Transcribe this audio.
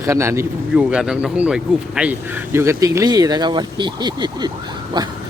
ขณะนี้ผมอยู่กับน้องๆหน่วยกู้ภัยอยู่กับติงลี่นะครับวันนี้ มา